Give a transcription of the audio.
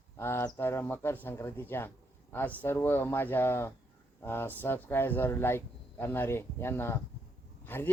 तर मकर संक्रांतीच्या आज सर्व माझ्या सबस्क्रायबर, लाईक करणारे यांना हार्दिक.